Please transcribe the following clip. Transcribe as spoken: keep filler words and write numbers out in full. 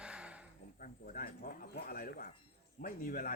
ผมตั้งตัวได้เพราะเพราะอะไรรู้ป่ะไม่มีเวลา